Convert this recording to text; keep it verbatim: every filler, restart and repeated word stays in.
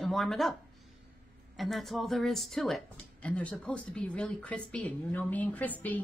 And warm it up. And that's all there is to it. And they're supposed to be really crispy, and you know me and crispy.